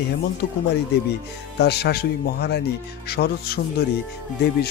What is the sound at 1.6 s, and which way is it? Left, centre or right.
Speech, left.